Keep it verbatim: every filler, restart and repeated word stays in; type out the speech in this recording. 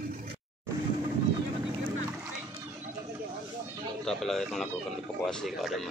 Anggota P L melakukan evakuasi kepada.